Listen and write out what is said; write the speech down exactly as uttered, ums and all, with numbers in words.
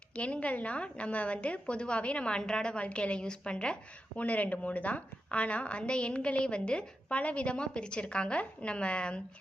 எண்கள்னால் நம்ம வந்து பொதுவாகவே நம்ம அன்றாட வாழ்க்கையில் யூஸ் பண்ணுற ஒன்று ரெண்டு மூணு தான். ஆனால் அந்த எண்களே வந்து பல விதமாக பிரிச்சிருக்காங்க நம்ம.